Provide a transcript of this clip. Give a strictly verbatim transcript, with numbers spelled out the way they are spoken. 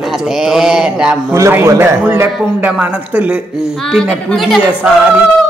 മുല്ലപ്പൂ അല്ലേ? മുല്ലപ്പൂന്റെ മണത്തില് പിന്നെ പുതിയ സാരി.